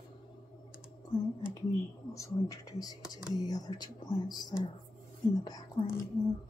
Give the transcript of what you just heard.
Plant. I can also introduce you to the other two plants that are in the background here.